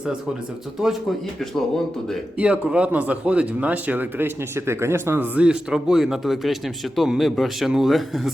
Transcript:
Все сходиться в цю точку і пішло вон туди. І акуратно заходить в наші електричні щити. Звісно, з штробою над електричним щитом ми борщанули.